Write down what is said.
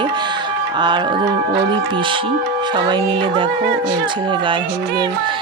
আর ওরই পিসি, সবাই মিলে দেখো ছেলের গায়ে হলুদের।